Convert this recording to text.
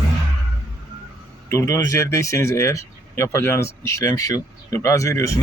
Durduğunuz yerdeyseniz eğer yapacağınız işlem şu. Gaz veriyorsunuz.